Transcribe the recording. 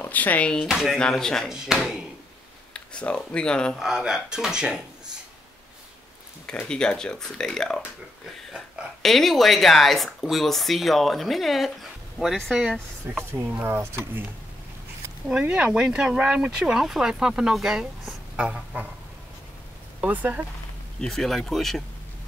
Chain is not a chain. Chain. So we're gonna. I got two chains. Okay, he got jokes today, y'all. Anyway, guys, we will see y'all in a minute. What it says? 16 miles to E. Well, yeah, I'm waiting till I'm riding with you. I don't feel like pumping no gas. What was that? You feel like pushing?